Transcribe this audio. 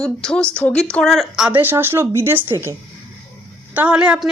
যুদ্ধ স্থগিত করার আদেশ আসলো বিদেশ থেকে, তাহলে আপনি